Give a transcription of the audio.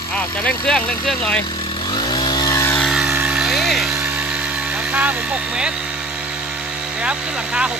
อ้าวจะเร่งเครื่องเร่งเครื่องหน่อย นี่ หลังคาผม6 เมตร นะครับขึ้นหลังคา6